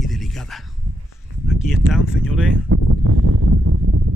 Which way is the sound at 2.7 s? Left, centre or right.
Right.